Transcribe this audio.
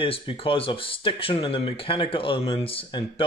Is because of stiction in the mechanical elements and